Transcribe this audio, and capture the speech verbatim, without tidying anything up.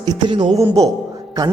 ഇത്തിരി നോവുമ്പോ.